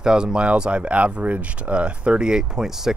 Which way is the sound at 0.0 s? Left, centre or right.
Centre.